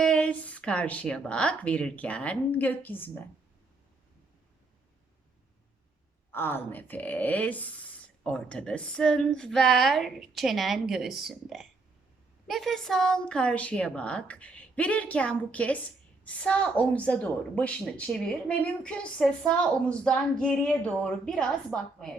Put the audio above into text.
Karşıya bak, verirken gökyüzüne. Al nefes, ortadasın, ver, çenen göğsünde. Nefes al, karşıya bak. Verirken bu kez sağ omza doğru başını çevir ve mümkünse sağ omuzdan geriye doğru biraz bakmaya.